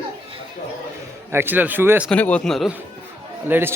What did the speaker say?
Actually shoe వేసుకుని పోతున్నారు ladies.